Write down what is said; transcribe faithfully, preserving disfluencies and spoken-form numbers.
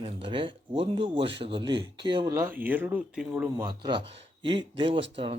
ಎಂದರೆ ಒಂದು ವರ್ಷದಲ್ಲಿ ಕೇವಲ ಎರಡು ತಿಂಗಳು ಮಾತ್ರ ಈ ದೇವಸ್ಥಾನ.